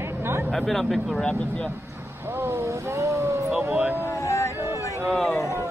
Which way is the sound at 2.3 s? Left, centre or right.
Right.